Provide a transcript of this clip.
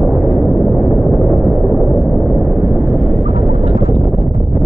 (no speech)